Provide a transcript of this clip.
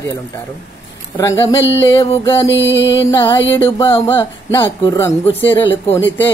ఉంటారు. రంగమెల్లేవు గాని నాయుడు బావ నాకు రంగు చీరలు కొనితే.